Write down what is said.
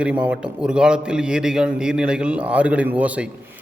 மாவட்டம். ஒரு காலத்தில் ஏரிகள், நீர்நிலைகள், ஆறுகளின் ஓசை.